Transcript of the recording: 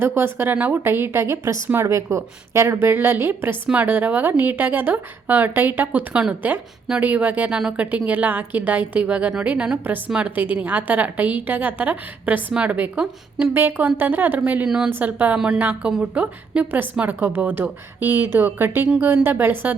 ಅದಕ್ಕೋಸ್ಕರ ನಾವು ಟೈಟಾಗಿ ಪ್ರೆಸ್ ಮಾಡಬೇಕು. ಎರಡು ಬೆರಳಲ್ಲಿ ಪ್ರೆಸ್ ಮಾಡಿದ್ರೆ ಅವಾಗ ನೀಟಾಗಿ ಅದು ಟೈಟಾಗಿ ಕುತ್ಕೊಳ್ಳುತ್ತೆ. ನೋಡಿ, ಇವಾಗ ನಾನು ಕಟ್ಟಿಂಗ್ ಎಲ್ಲ ಹಾಕಿದ್ದಾಯಿತು. ಇವಾಗ ನೋಡಿ, ನಾನು ಪ್ರೆಸ್ ಮಾಡ್ತಾಯಿದ್ದೀನಿ. ಆ ಥರ ಟೈಟಾಗಿ ಆ ಥರ ಪ್ರೆಸ್ ಮಾಡಬೇಕು. ನಿಮ್ಗೆ ಬೇಕು ಅಂತಂದರೆ ಅದ್ರ ಮೇಲೆ ಇನ್ನೊಂದು ಸ್ವಲ್ಪ ಮಣ್ಣು ಹಾಕ್ಕೊಂಬಿಟ್ಟು ನೀವು ಪ್ರೆಸ್ ಮಾಡ್ಕೋಬೋದು. ಇದು ಕಟಿಂಗಿಂದ ಬೆಳೆಸೋದು.